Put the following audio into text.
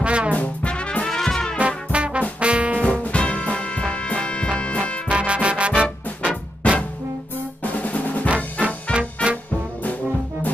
(no speech)